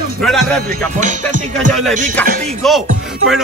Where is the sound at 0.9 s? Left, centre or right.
Right.